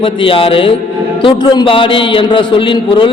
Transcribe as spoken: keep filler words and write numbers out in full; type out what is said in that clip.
முப்பத்தி ஆறு. தூற்றும்பாடி என்ற சொல்லின் பொருள்.